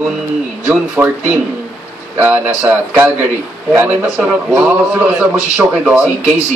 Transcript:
June 14, nasa Calgary, Canada po. Masarap. Wow, sino kasama mo si Shoki doon? Si Casey.